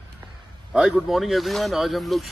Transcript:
Hi, good morning everyone. आज हम लोग